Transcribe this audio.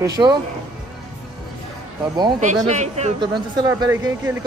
Fechou? Tá bom, tô vendo seu celular. Peraí, quem é aquele que